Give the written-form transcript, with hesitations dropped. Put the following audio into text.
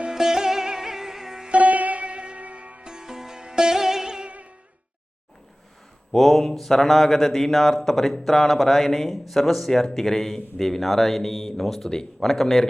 ஓம் சரணாகத தீனார்த்த பரித்ராண பராயணே சர்வஸ்யார்த்திகரே தேவி நாராயணி நமஸ்துதே. வணக்கம் நேயர்களே.